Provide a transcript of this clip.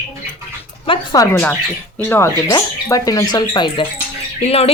ಮತ್ತು ಫಾರ್ಮುಲಾ ಹಾಕಿ. ಇಲ್ಲೂ ಆಗಿದೆ, ಬಟ್ ಇನ್ನೊಂದು ಸ್ವಲ್ಪ ಇದೆ. ಇಲ್ಲಿ ನೋಡಿ.